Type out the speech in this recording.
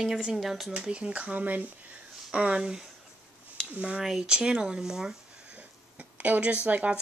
Everything down so nobody can comment on my channel anymore. It will just like